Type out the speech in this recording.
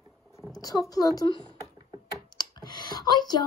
Topladım. Ay ya.